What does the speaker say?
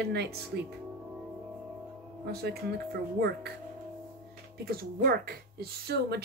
A night's sleep. Also, I can look for work. Because work is so much.